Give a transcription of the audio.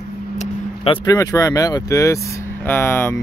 That's pretty much where I'm at with this.